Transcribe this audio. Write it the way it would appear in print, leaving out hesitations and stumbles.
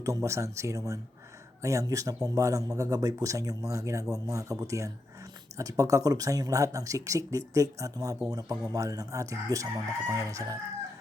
Tutumbasan sino man. Kaya ang Diyos na pong balang magagabay po sa inyong mga ginagawang mga kabutihan. At ipagkakulob sa inyong lahat ang siksik, dikdik at umapaw ng pagmamahal ng ating Diyos Amang makapangyarihan sa lahat.